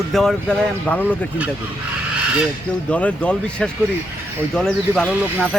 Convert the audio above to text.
দেওয়ার বেলায় আমি ভালো লোকের চিন্তা করি, যে কেউ দলের দল বিশ্বাস করি, ওই দলে যদি ভালো লোক না থাকে।